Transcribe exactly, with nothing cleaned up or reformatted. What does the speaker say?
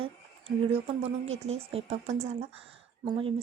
Video पण बनवून घेतले, स्वयंपाक पण झाला. मग माझे.